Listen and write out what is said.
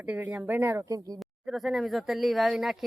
Video બનાવો, કેમ કે મિત્રો છે ને અમે જો તલ્લી વાવી નાખી.